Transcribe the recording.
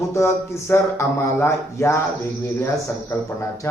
होतं की सर, आम्हाला या वेगवेगळ्या संकल्पनाच्या.